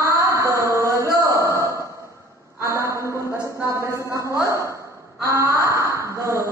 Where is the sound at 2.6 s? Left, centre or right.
Right.